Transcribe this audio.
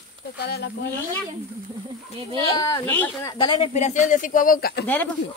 Tocarle la cola. Bebé. No, no pasa nada. Dale respiración de hocico a boca. Dale, pues.